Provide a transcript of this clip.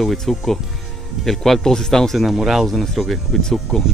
Huitzuco, el cual todos estamos enamorados de nuestro Huitzuco.